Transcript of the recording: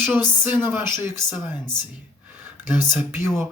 Сина вашої екселенції, для отця Піо.